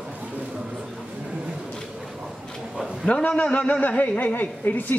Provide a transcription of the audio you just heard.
No, no, no, no, no, no. Hey, hey, hey. ADC.